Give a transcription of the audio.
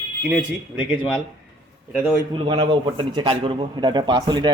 কিনেছি ব্রেকেজ মাল, এটাতে ওই পুল বানাবো, উপরটা নিচে কাজ করবো। এটা একটা 500 লিটার।